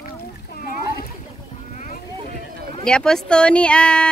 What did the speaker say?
Di aposto ni.